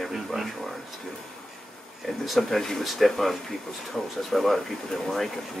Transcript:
Every martial artist do. And sometimes he would step on people's toes. That's why a lot of people didn't like him.